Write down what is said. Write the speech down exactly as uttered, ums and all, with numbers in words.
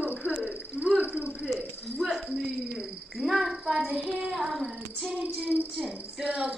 Pig, little pig, let me in. Not by the hair of a chinny chin chin. Girls.